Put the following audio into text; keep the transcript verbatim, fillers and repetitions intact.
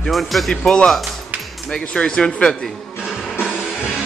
Doing fifty pull-ups, making sure he's doing fifty.